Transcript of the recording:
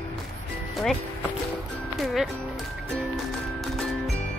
What?